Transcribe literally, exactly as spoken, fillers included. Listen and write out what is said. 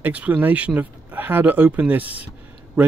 Explanation of how to open this red.